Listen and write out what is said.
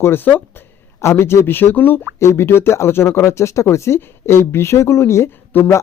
করেছো। আমি যে বিষয়গুলো এই ভিডিওতে আলোচনা করার চেষ্টা করেছি, এই বিষয়গুলো নিয়ে তোমরা